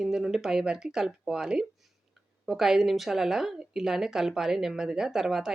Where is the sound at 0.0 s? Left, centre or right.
Centre.